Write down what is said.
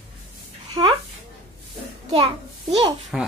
है क्या ये? हाँ।